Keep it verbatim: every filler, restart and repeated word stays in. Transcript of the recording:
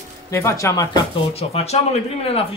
Le facciamo al cartoccio. Facciamole prima nella frigidaire.